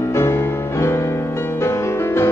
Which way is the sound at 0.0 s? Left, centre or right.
Left.